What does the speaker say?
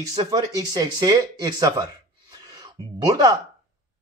X0, x eksi x0. Burada.